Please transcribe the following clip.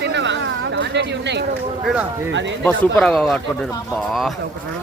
బా సూపర్ పట్టుకుంటారు బా.